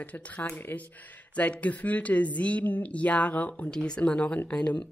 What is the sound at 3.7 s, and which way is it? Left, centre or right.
Speech, centre.